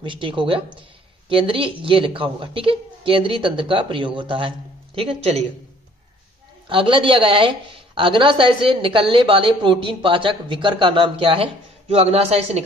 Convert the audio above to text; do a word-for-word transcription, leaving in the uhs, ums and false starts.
Mistake हो गया, केंद्रीय ये लिखा होगा, ठीक है, केंद्रीय तंत्र का प्रयोग होता है, ठीक है। चलिए अगला दिया गया है, अग्नाशय से निकलने वाले प्रोटीन पाचक विकर का नाम क्या है? जो अग्नाशय से।